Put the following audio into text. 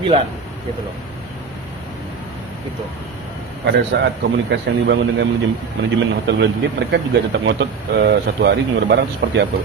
Gitu loh. Gitu. Pada saat komunikasi yang dibangun dengan manajemen Hotel Golden Tulip, mereka juga tetap ngotot satu hari mengeluarkan barang itu seperti apa?